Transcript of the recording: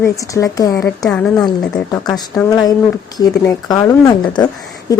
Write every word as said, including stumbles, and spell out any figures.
വെച്ചിട്ടുള്ള ക്യാരറ്റാണ് നല്ലത് കേട്ടോ. കഷ്ണങ്ങളായി നുറുക്കിയതിനേക്കാളും നല്ലത്.